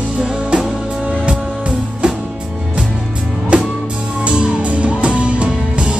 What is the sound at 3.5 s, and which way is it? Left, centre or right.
Music, right.